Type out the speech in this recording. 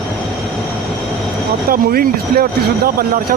आता मुव्हिंग डिस्प्लेवरती सुद्धा बल्लारशा.